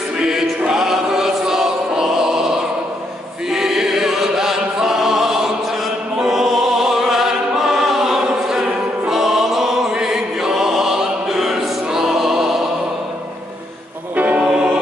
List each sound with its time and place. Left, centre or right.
0.2 s choir: centre
3.4 s chant: centre
6.1 s music: centre
14.1 s music: right
14.4 s music: centre